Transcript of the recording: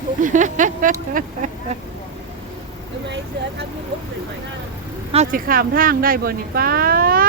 ทำไมเสือทำยูทูบใหม่ เฮาสิข้ามทางได้บ่นี่ป้า